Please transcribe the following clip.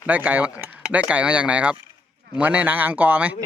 ได้ไก่มาจากไหนครับ เหมือนในหนังอังกอร์ไหม?